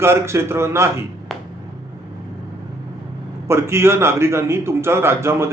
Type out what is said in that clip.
क्षेत्र नाही. परकीय नागरिकांनी तुमच्या राज्यामध्ये.